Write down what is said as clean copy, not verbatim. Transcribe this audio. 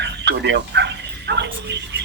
ตัวเดียว